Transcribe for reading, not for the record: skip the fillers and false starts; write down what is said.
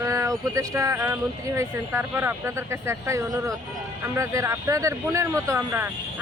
উপদেষ্টা মন্ত্রী হয়েছেন। তারপর আপনাদের কাছে একটাই অনুরোধ, আমরা যে আপনাদের বোনের মতো আমরা।